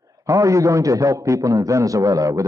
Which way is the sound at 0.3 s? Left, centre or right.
Right.